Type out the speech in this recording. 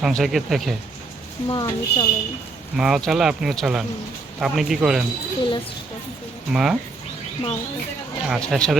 সংসার কে দেখে? মা, আমি চালাই। মাও চালা, আপনিও চালান। আপনি কি করেন? টেলার্স কাজ করি। মা? মাও। আচ্ছা, একসাথে।